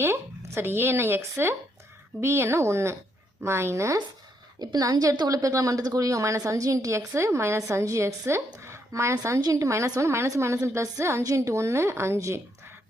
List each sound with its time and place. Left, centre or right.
0.0 s speech: right
4.6 s a woman's voice: right
5.4 s a woman's voice: right
8.5 s a sound: right
9.4 s a woman's voice: right
11.2 s a woman's voice: right